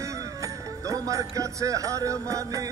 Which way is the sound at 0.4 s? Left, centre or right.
Right.